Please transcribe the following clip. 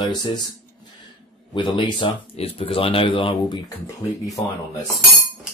Doses with a litre is because I know that I will be completely fine on this.